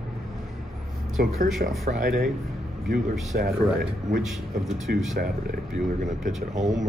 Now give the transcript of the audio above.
So Kershaw Friday, Buehler Saturday. Correct. Which of the two Saturday? Buehler going to pitch at home?